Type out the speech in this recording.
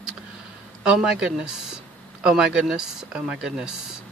Oh my goodness. Oh my goodness. Oh my goodness.